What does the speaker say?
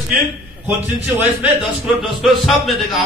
Scheme constituency wise में 10 करोड़, 10 करोड़ सब में देगा।